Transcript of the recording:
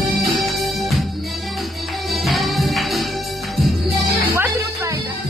What رفيدة.